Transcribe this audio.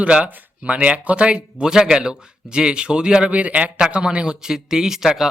বন্ধুরা, মানে এক কথায় বোঝা গেল যে সৌদি আরবের 1 টাকা মানে হচ্ছে 23 টাকা।